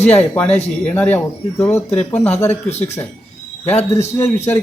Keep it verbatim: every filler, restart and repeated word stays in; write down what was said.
जी आहे पाण्याची येणारी आवक ती जवळ त्रेपन्न हजार क्युसेक्स आहे. ह्या दृष्टीने विचार.